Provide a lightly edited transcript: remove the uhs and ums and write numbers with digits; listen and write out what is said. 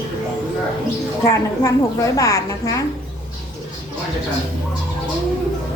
ค่ะ1,600 บาทนะคะ